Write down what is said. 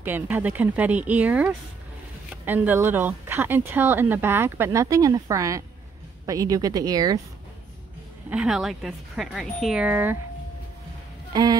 And had the confetti ears and the little cottontail in the back, but nothing in the front. But you do get the ears. And I like this print right here. And